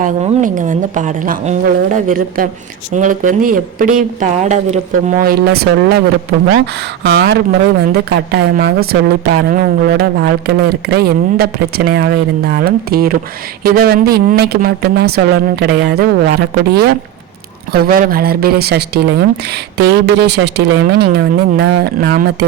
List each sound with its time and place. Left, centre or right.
0.0 s a woman's voice: right
7.0 s a woman's voice: right